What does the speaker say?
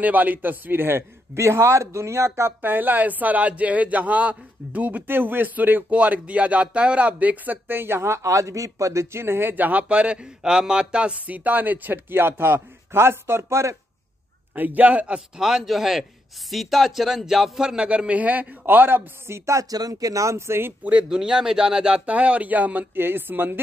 वाली तस्वीर है। बिहार दुनिया का पहला ऐसा राज्य है जहां डूबते हुए सूर्य को अर्घ दिया जाता है। और आप देख सकते हैं यहां आज भी पदचिन्ह है जहां पर माता सीता ने छठ किया था। खास तौर पर यह स्थान जो है सीताचरण जाफर नगर में है और अब सीताचरण के नाम से ही पूरे दुनिया में जाना जाता है। और यह इस मंदिर।